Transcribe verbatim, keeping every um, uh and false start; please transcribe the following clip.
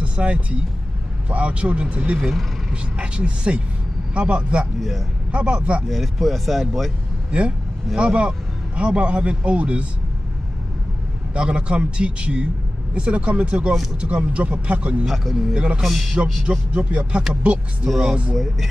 Society for our children to live in, which is actually safe. How about that? Yeah. How about that? Yeah, let's put it aside, boy. Yeah? Yeah. How about how about having olders that are gonna come teach you, instead of coming to go to come drop a pack on you, pack on you, they're gonna come drop drop drop you a pack of books to us. yeah, Boy.